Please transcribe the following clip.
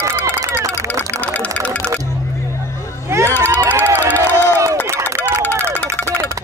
Yes.